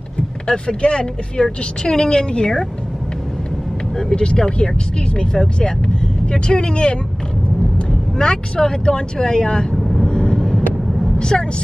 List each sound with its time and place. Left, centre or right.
0.5 s speech: left
4.1 s speech: left
8.2 s speech: left
9.8 s vehicle: centre
10.0 s vehicle: left
10.4 s vehicle: centre
11.1 s a woman's voice: left